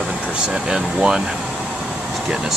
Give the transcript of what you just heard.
7% N1. It's getting us.